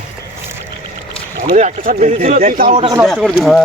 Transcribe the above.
আমাদের একটা শট বেশি ছিল, তুই তাও ওটাকে নষ্ট করে দিবি।